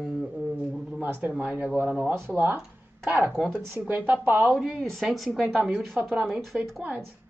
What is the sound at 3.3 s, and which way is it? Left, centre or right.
Speech, centre.